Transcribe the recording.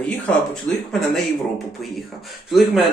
Їхала, бо чоловік в мене на Європу поїхав. Чоловік в мене.